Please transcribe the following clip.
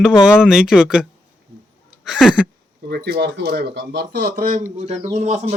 പോകാതെ നീക്കി വെക്ക്. വെട്ടി വറുത്ത് കുറേ വെക്കാം. വറുത്തത് അത്രയും 2-3 മാസം.